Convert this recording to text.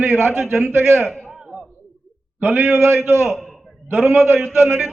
ಈ ರಾಜ್ಯ ಜನತೆಗೆ ಕಲಿಯುಗ ಇದು, ಧರ್ಮದ ಯುದ್ಧ ನಡೀತಾ.